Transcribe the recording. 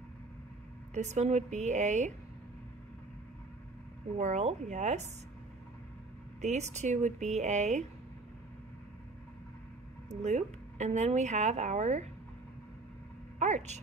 This one would be a whorl, yes. These two would be a loop, and then we have our arch.